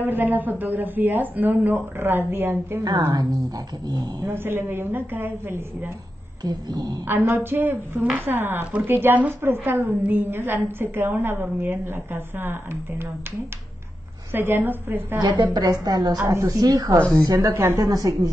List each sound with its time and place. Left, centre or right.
0.0 s speech: right
3.1 s a sound: right
4.3 s speech: right
6.4 s a sound: right
7.1 s speech: right
14.3 s speech: right
15.2 s a woman's voice: right
15.6 s speech: right